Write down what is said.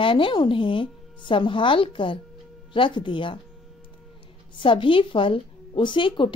मैंने उन्हें संभाल कर रख दिया। सभी फल उसी कुटिया।